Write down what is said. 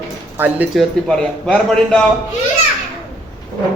അല്ല് ചേർത്തി പറയാം. വേറെ പണിയുണ്ടോ?